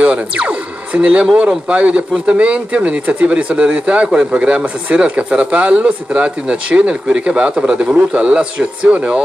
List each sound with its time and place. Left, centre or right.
0.0 s speech: centre